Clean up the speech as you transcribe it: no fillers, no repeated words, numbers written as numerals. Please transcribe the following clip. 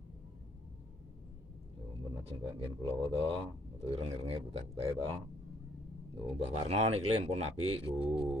Lho, mun ajeng kaya nggen kula to, metu ireng-irenge putih-putih to. Lho, Mbah Warno niki pun apik lho.